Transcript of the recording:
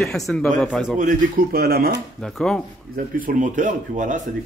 Hassan Baba, par exemple. On les découpe à la main. D'accord. Ils appuient sur le moteur et puis voilà, ça découpe.